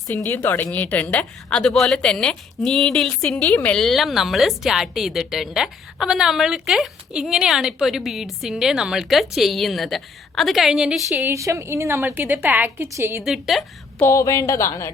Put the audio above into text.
ിന്റെയും തുടങ്ങിയിട്ടുണ്ട്. അതുപോലെ തന്നെ നീഡിൽസിന്റെയും എല്ലാം നമ്മൾ സ്റ്റാർട്ട് ചെയ്തിട്ടുണ്ട്. അപ്പം നമ്മൾക്ക് ഇങ്ങനെയാണ് ഇപ്പോൾ ഒരു ബീഡ്സിന്റെ നമ്മൾക്ക് ചെയ്യുന്നത്. അത് കഴിഞ്ഞതിന് ശേഷം ഇനി നമ്മൾക്കിത് പാക്ക് ചെയ്തിട്ട് പോവേണ്ടതാണ്.